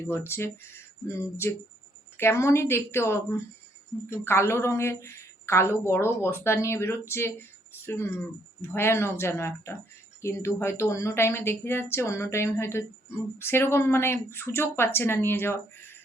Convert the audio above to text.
করছে যে কেমনই দেখতে, কালো রঙের, কালো বড় বস্তা নিয়ে বেরোচ্ছে, ভয়ানক যেন একটা। কিন্তু হয়তো অন্য টাইমে দেখে যাচ্ছে, অন্য টাইমে হয়তো সেরকম মানে সুযোগ পাচ্ছে না নিয়ে যাওয়ার।